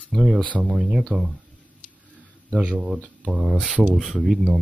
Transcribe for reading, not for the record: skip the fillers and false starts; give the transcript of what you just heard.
Но ее самой нету. Даже вот по соусу видно, он.